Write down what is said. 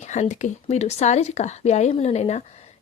అందుకే మీరు శారీరక వ్యాయామంలోనైనా